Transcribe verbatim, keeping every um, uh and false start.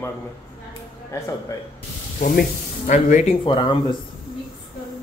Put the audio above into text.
दिमाग में ऐसा होता है. Mummy, I am waiting for aamras.